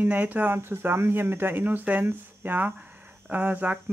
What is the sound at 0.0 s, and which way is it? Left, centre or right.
Speech, right.